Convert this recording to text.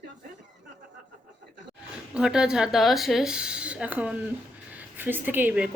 ঘরটা ঝাড় দেওয়া শেষ, এখন ফ্রিজ থেকেই বের।